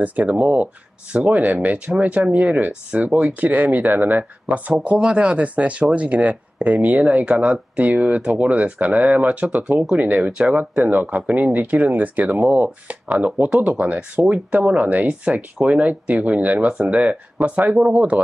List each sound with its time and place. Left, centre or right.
0.0 s speech: right
4.8 s speech: centre